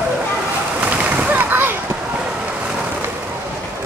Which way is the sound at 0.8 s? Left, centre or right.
Right.